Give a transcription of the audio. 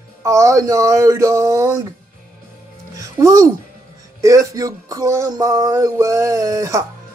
I know, dog. Woo! If you come my way, ha.